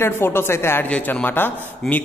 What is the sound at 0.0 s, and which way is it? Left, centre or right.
Speech, left.